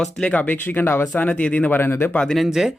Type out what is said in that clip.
പോസ്റ്റിലേക്ക് അപേക്ഷിക്കേണ്ട അവസാന തീയതി എന്ന് പറയുന്നത് 15.